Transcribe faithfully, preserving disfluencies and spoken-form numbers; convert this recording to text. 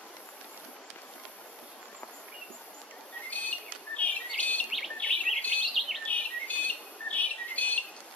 (no speech)